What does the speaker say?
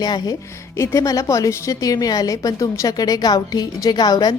आहे. इथे मला पॉलिशचे तीळ मिळाले, पण तुमच्याकडे गावठी जे गावरान.